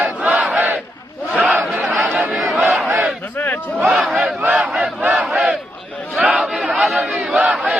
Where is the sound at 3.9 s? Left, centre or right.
Right.